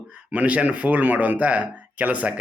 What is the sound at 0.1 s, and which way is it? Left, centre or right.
A man's voice, right.